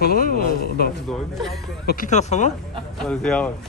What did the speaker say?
Falou, Dalton? Doido. O que que ela falou? Mas ela.